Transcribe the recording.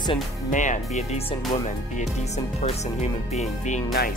Man, be a decent woman, be a decent person, human being, being nice.